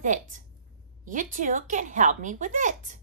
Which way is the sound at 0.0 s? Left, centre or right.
Right.